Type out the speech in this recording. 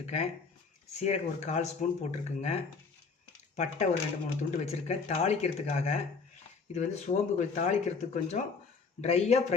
இருக்கேன். சீரகம் ஒரு 1/4 ஸ்பூன் போட்டிருக்குங்க. பட்டை ஒரு 2-3 துண்டு வச்சுருக்கேன் தாளிக்கிறதுக்காக. இது வந்து சோம்பு கொஞ்சம் தாளிக்கிறதுக்கு கொஞ்சம் ட்ரையாக ஃப்ரை.